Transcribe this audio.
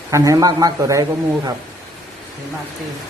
คันให้มักมักตัวใดก็มูครับ ที่มากที่